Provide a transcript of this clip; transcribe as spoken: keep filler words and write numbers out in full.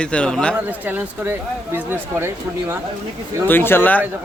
দিতে পারবো না। বাংলাদেশ চ্যালেঞ্জ করে বিজনেস করে পূর্ণিমা। তো ইনশাল্লাহ।